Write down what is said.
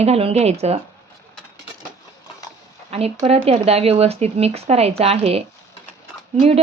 घालून घ्यायचं आणि परत एकदा व्यवस्थित मिक्स करायचं आहे. न्यूडल.